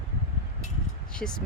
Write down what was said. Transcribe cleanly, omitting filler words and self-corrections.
She's